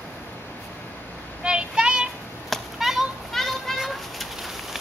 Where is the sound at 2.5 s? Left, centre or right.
Centre.